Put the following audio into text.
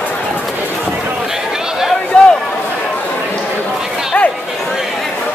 There we go. Hey.